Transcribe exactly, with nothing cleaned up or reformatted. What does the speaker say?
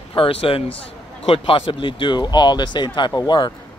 Persons could possibly do all the same type of work.